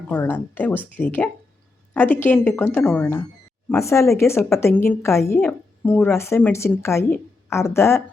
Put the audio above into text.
ಮಾಡ್ಕೊಳ್ಳೋಣಂತೆ ಉಸ್ಲಿಗೆ. ಅದಕ್ಕೇನು ಬೇಕು ಅಂತ ನೋಡೋಣ. ಮಸಾಲೆಗೆ ಸ್ವಲ್ಪ ತೆಂಗಿನಕಾಯಿ, 3 ಹಸಿಮೆಣಸಿನ್ಕಾಯಿ, ಅರ್ಧ.